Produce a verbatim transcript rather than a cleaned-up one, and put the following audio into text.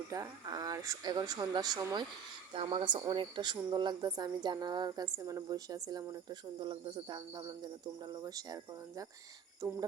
আর এখন সন্ধ্যার সময়, তো আমার কাছে অনেকটা সুন্দর লাগতেছে। আমি জানালার কাছে মানে বসে আছিলাম, অনেকটা সুন্দর লাগতেছে। তো আমি ভাবলাম যে না, তোমরা লোক শেয়ার করান যাক তোমরা।